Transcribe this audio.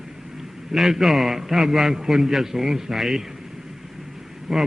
และก็ถ้าบางคนจะสงสัย ว่า